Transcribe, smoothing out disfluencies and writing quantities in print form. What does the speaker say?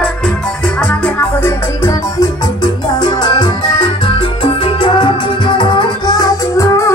Anaknya aku diganti.